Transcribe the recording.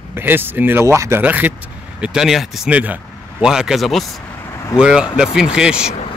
بحيث ان لو واحدة رخت التانية تسندها وهكذا. بص، ولافين خيش.